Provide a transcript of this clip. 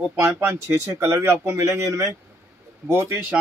वो 5-5 6-6 कलर भी आपको मिलेंगे इनमें। बहुत ही।